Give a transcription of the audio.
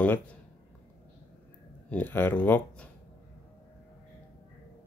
Banget. Ini Airwalk.